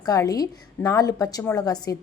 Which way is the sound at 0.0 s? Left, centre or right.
Centre.